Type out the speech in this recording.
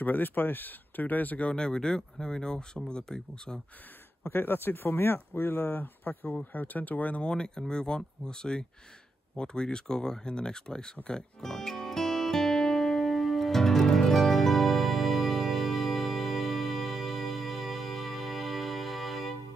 About this place 2 days ago, now we do. Now we know some of the people. So, okay, that's it from here. We'll pack our tent away in the morning and move on. We'll see what we discover in the next place. Okay, good night.